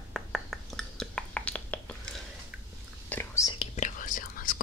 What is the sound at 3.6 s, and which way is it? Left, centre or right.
Whispering, left.